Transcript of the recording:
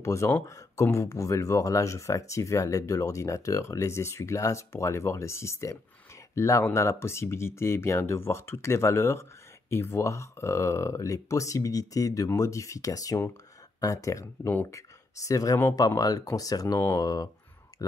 Composants. Comme vous pouvez le voir là, je fais activer à l'aide de l'ordinateur les essuie-glaces pour aller voir le système. Là, on a la possibilité, eh bien, de voir toutes les valeurs et voir les possibilités de modification interne. Donc, c'est vraiment pas mal concernant la